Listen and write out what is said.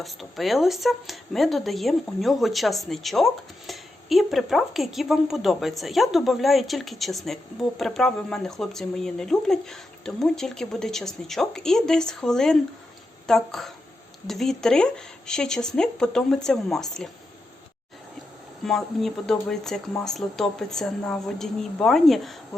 Розтопилося, ми додаємо у нього часничок і приправки, які вам подобаються. Я додаю тільки часник, бо приправи в мене хлопці мої не люблять, тому тільки буде часничок. І десь хвилин так 2-3 ще часник потомиться в маслі. Мені подобається, як масло топиться на водяній бані.